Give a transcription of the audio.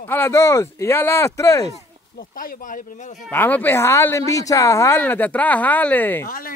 A las 2 y a las 3. Los tallos van a salir primero. Vamos, pues, jalen, bicha, jalen, las de atrás, jalen.